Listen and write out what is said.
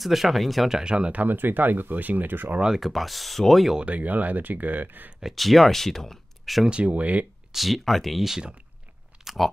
次的上海音响展上呢，他们最大的一个革新呢，就是 Auralic 把所有的原来的这个G2系统升级为 G2.1系统。